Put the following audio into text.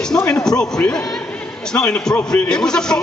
It's not inappropriate. It's not inappropriate. It was a